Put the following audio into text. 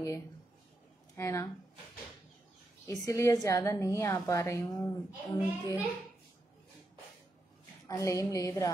है ना, इसीलिए ज़्यादा नहीं आ पा रही हूँ उनके। అందులో ఏం లేదురా.